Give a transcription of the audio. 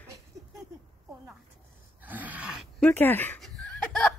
Or not. Look at him.